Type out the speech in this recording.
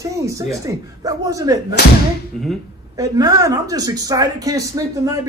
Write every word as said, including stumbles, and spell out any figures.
sixteen. Yeah. That wasn't at nine. Mm-hmm. At nine, I'm just excited. Can't sleep the night.